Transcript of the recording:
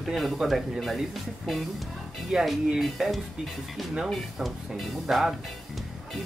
Dependendo do codec, ele analisa esse fundo e aí ele pega os pixels que não estão sendo mudados e